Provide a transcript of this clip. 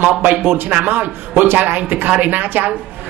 មក 3 4 ឆ្នាំហើយ ព្រោះចៅឯងទៅកើតឯណាចៅ?